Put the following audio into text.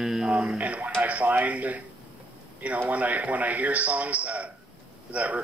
And when I find, you know, when I hear songs that